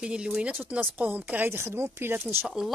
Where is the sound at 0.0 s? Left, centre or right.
Centre.